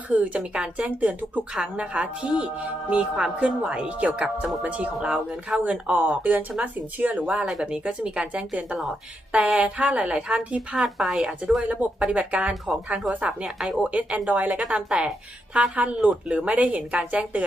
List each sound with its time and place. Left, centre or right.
0.1 s speech: centre
10.8 s speech: centre